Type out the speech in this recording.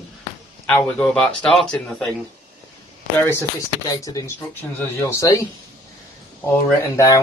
How we go about starting the thing. Very sophisticated instructions, as you'll see, all written down.